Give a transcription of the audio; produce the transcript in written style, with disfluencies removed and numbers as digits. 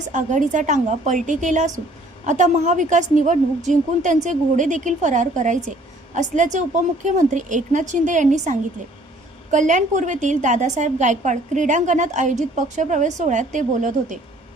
आघाडीचा टांगा पलटी केला असून आता महाविकास निवडणूक जिंकून त्यांचे घोडे देखील फरार करायचे असल्याचे उपमुख्यमंत्री एकनाथ शिंदे यांनी सांगितले. कल्याण पूर्वेतील दादासाहेब गायकवाड क्रीडांगणात आयोजित पक्षप्रवेश सोहळ्यात ते बोलत होते.